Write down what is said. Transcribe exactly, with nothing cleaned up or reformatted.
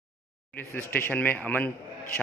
Police station में अमन।